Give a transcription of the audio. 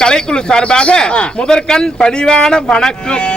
கலைக்குழு சார்பாக முதற்கண் பணிவான வணக்கம்.